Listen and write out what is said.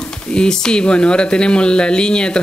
Y sí, bueno, ahora tenemos la línea de